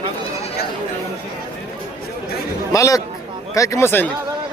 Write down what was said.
मालक, काय किंमत सांगितली?